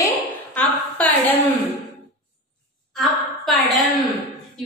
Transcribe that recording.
అప్పడం, అప్పడం.